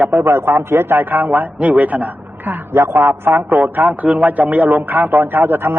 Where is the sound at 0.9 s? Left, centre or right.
Right.